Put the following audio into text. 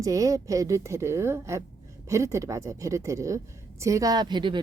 베르테르, 베르테르 맞아요. 베르테르. 제가.